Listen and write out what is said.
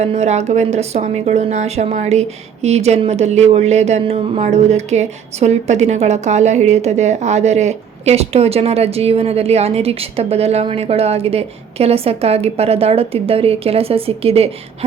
ರಾಘವೇಂದ್ರ ಸ್ವಾಮಿಗಳು ನಾಶ ಮಾಡಿ ಈ ಜನ್ಮದಲ್ಲಿ ಒಳ್ಳೆಯದನ್ನು ಮಾಡುವುದಕ್ಕೆ ಸ್ವಲ್ಪ ದಿನಗಳ ಕಾಲ ಹಿಡಿಯುತ್ತದೆ. ಆದರೆ ಎಷ್ಟೋ ಜನರ ಜೀವನದಲ್ಲಿ ಅನಿರೀಕ್ಷಿತ ಬದಲಾವಣೆಗಳು ಆಗಿದೆ. ಕೆಲಸಕ್ಕಾಗಿ ಪರದಾಡುತ್ತಿದ್ದವರಿಗೆ ಕೆಲಸ ಸಿಕ್ಕಿದೆ.